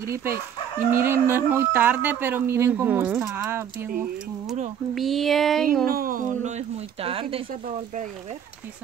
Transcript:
Gripe. Y miren, no es muy tarde, pero miren cómo está, bien oscuro. Bien oscuro. No es muy tarde. Es que quizás va a volver a llover.